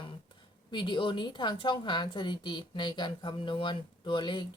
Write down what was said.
วิดีโอนี้ทางช่องหาสถิติในการคำนวณตัวเลข